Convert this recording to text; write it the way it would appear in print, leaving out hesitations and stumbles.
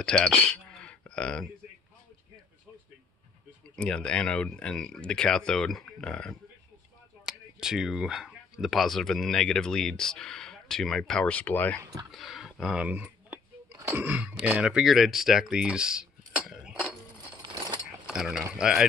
Attach the anode and the cathode to the positive and negative leads to my power supply. And I figured I'd stack these. I don't know. I